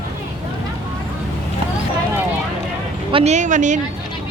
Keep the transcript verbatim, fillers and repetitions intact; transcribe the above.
วันนี้วันนี้